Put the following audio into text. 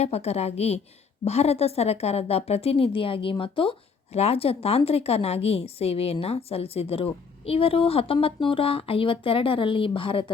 ಅಧ್ಯಾಪಕರಾಗಿ, ಭಾರತ ಸರ್ಕಾರದ ಪ್ರತಿನಿಧಿಯಾಗಿ ಮತ್ತು ರಾಜತಾಂತ್ರಿಕನಾಗಿ ಸೇವೆಯನ್ನು ಸಲ್ಲಿಸಿದರು. ಇವರು 1952ರಲ್ಲಿ ಭಾರತ.